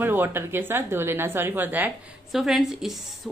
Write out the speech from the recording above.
Water के साथ धो लेना। Sorry for that. So friends, इस